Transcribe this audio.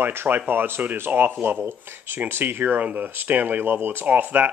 My tripod, so it is off level. So you can see here on the Stanley level, it's off that.